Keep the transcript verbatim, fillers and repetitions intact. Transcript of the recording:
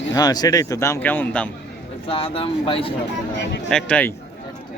হ্যাঁ সেটাই তো, দাম কেমন দাম? চা দাম বাইশ হাজার টাকা। একটাই?